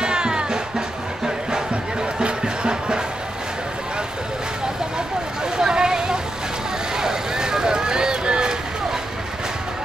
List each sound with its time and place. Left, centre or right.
0.0 s music: right
4.9 s vehicle: right